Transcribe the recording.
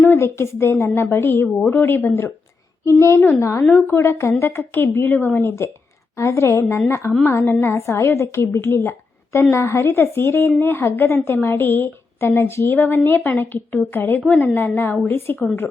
ಲೆಕ್ಕಿಸದೆ ನನ್ನ ಬಳಿ ಓಡೋಡಿ ಬಂದರು. ಇನ್ನೇನು ನಾನೂ ಕೂಡ ಕಂದಕಕ್ಕೆ ಬೀಳುವವನಿದ್ದೆ. ಆದರೆ ನನ್ನ ಅಮ್ಮ ನನ್ನ ಸಾಯೋದಕ್ಕೆ ಬಿಡಲಿಲ್ಲ. ತನ್ನ ಹರಿದ ಸೀರೆಯನ್ನೇ ಹಗ್ಗದಂತೆ ಮಾಡಿ ತನ್ನ ಜೀವವನ್ನೇ ಪಣಕ್ಕಿಟ್ಟು ಕಡೆಗೂ ನನ್ನನ್ನು ಉಳಿಸಿಕೊಂಡ್ರು.